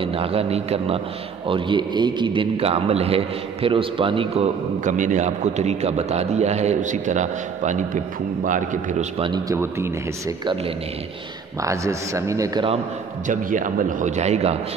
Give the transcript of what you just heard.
नागा नहीं करना और ये एक ही दिन का अमल है। फिर उस पानी को का मैंने आपको तरीका बता दिया है, उसी तरह पानी पे फूंक मार के फिर उस पानी के वो 3 हिस्से कर लेने हैं। मुअज़्ज़िज़ सामीन कराम, जब ये अमल हो जाएगा।